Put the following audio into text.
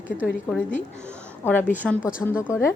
তৈরি করে দিই, ওরা ভীষণ পছন্দ করে।